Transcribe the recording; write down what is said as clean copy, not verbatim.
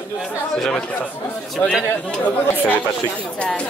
C'est jamais trop tard. S'il vous plaît. J'avais Patrick.